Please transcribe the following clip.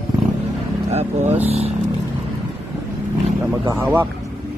Tapos, na magkahawak.